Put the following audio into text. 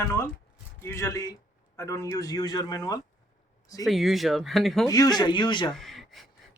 Manual. Usually I don't use user manual. It's a user manual. User.